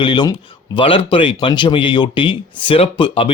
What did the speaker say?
வளர்ப்பிறை பஞ்சமியையொட்டி சிறப்பு.